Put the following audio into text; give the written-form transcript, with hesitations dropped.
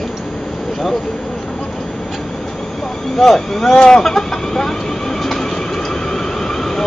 No. No.